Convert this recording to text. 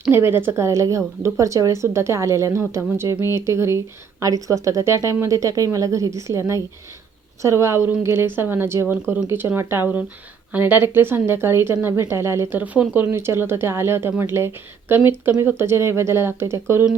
नैवेद्याचं करायला घ्यावं. दुपारच्या वेळेससुद्धा त्या आलेल्या नव्हत्या. म्हणजे मी येते घरी 2:30 वाजता, तर त्या टाईममध्ये त्या काही मला घरी दिसल्या नाही. सर्व आवरून गेले, सर्वांना जेवण करून किचन वाटा आवरून आणि डायरेक्टली संध्याकाळी त्यांना भेटायला आले. तर फोन करून विचारलं तर त्या आल्या होत्या. म्हटले कमीत कमी फक्त जे नैवेद्याला लागते ते करून.